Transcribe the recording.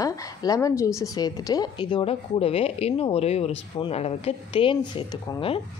Lemon juice சேர்த்துட்டு இதோட கூடவே இன்னும் ஒரே ஒரு ஸ்பூன் அளவுக்கு தேன் சேர்த்துக்கோங்க.